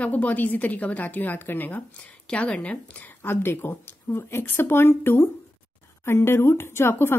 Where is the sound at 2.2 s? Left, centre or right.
Centre.